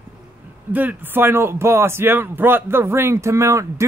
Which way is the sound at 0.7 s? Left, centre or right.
Right.